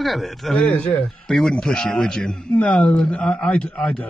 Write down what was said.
Look at it. I mean, It is, yeah. But you wouldn't push it, would you? No, and I don't.